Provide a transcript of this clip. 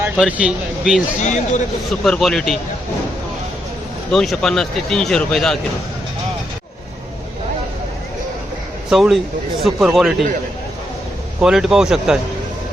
फरशी beans super quality 250 ते 300 रुपये 10 किलो. चवळी super quality, quality पाहू शकताय.